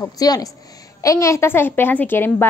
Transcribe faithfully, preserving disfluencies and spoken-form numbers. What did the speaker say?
Opciones. En esta se despejan si quieren.